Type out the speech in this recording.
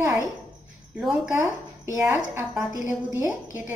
লঙ্কা, পেঁয়াজ আর পাতিলেবু দিয়ে কেটে।